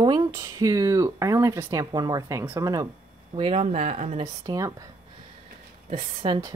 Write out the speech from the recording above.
I only have to stamp one more thing, so I'm going to wait on that. I'm going to stamp the sentiment.